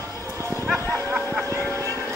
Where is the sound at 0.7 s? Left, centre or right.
Left.